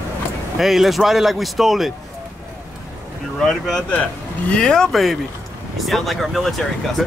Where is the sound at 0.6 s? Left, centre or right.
Centre.